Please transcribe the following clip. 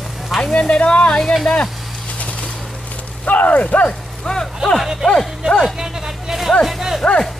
අයින් වෙන්න එනවා, අයින් වෙන්න.